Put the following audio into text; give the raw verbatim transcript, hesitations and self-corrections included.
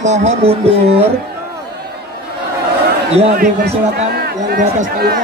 Mohon mundur. Ya, dipersilakan yang di atas panggung.